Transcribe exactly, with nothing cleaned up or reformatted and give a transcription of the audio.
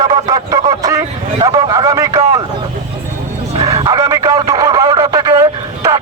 ব্যক্ত করছি এবং আগামীকাল আগামীকাল দুপুর বারোটা থেকে।